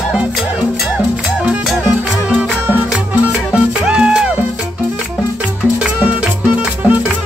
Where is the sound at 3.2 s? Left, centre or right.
Centre.